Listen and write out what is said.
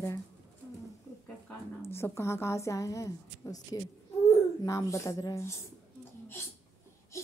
सब कहाँ कहाँ से आए हैं उसके नाम बता दे रहा है।